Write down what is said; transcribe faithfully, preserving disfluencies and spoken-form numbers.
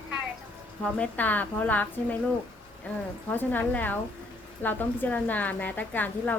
ใช่เจ้า เพราะเมตตาเพราะรักใช่ไหมลูกเออเพราะฉะนั้นแล้ว เราต้องพิจารณาแม้แต่การที่เรา